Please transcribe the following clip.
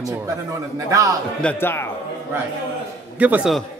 Better known as Nadal. Nadal. Right. Give us a